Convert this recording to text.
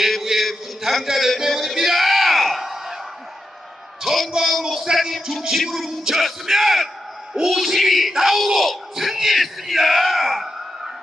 외부의 분탕자들 때문입니다. 전광훈 목사님 중심으로 뭉쳤으면 50이 나오고 승리했습니다.